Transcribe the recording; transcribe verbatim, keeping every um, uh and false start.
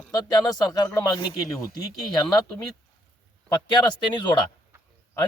सातत्यानं सरकारकडे मागणी केली होती की ह्यांना तुम्ही पक्क्या रस्त्याने जोडा. आणि.